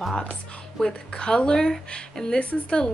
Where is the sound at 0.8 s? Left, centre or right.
Centre.